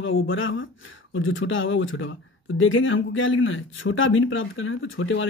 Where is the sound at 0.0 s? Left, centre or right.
Left.